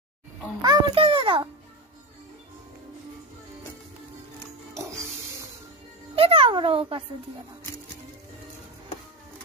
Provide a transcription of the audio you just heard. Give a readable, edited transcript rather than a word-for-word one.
আমার কাছে দাও। এটা আমার কাছে দিয়ে দাও।